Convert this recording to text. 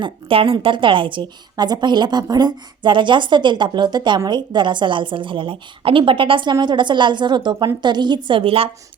त्यानंतर तळायचे. माझा पहिला पापड जरा जास्त तेल तापलं होतं, त्यामुळे जरासा लालसर झालेला आहे आणि बटाटा असल्यामुळे थोडासा लालसर होतो, पण तरीही चवीला.